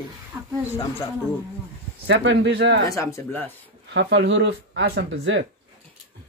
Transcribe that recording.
Sam 1. Siapa yang bisa Sam 11. Hafal huruf A sampai Z?